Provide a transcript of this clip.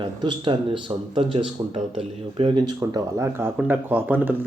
అదృష్టాన్ని సొంతం చేసుకుంటావు తల్లి, ఉపయోగించుకుంటావు. అలా కాకుండా కోపాన్ని.